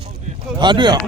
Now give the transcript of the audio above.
ဟာတွေ့အောင်။